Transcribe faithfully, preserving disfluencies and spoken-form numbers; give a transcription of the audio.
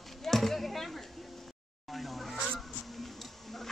Yeah, get your hammer.